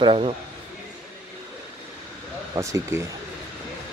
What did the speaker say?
Prado. Así que.